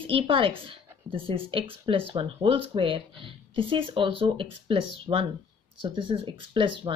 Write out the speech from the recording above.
E power x, this is x plus 1 whole square. This is also x plus 1. So this is x plus 1.